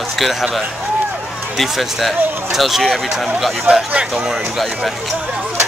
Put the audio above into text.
It's good to have a defense that tells you every time we got your back. Don't worry, we got your back.